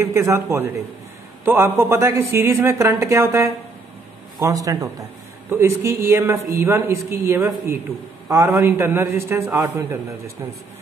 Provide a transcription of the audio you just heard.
के साथ पॉजिटिव। तो आपको पता है कि सीरीज में करंट क्या होता है, कांस्टेंट होता है। तो इसकी EMF E1, इसकी EMF E2, R1 internal resistance, R2 internal resistance।